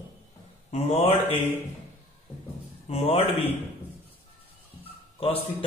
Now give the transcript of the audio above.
Mod A mod B cos theta.